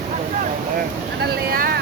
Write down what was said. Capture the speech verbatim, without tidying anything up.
Ada Lea.